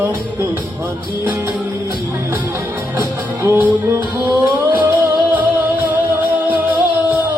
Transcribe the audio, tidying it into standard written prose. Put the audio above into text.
রক্তধ্বনি বলবো।